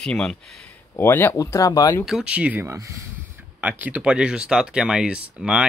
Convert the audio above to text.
Enfim, mano. Olha o trabalho que eu tive, mano. Aqui tu pode ajustar, tu quer mais.